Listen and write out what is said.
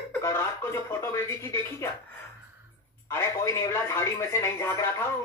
कल रात को जो फोटो भेजी थी देखी क्या? अरे कोई नेवला झाड़ी में से नहीं झांक रहा था।